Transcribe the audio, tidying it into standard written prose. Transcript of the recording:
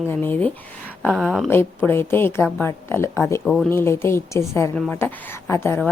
అనేది. ఎప్పుడైతే ఇక బట్టలు అదే ఓనీలు అయితే ఇచ్చేసారనమాట. ఆ తర్వాత.